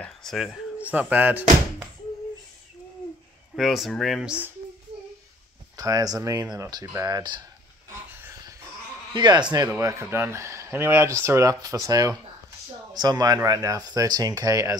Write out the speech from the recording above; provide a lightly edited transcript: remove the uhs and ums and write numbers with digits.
So it's not bad. Wheels and rims. Tires, I mean, they're not too bad. You guys know the work I've done. Anyway, I just threw it up for sale. It's online right now for 13k as